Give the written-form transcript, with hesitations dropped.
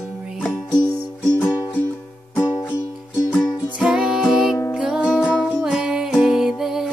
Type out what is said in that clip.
Take away.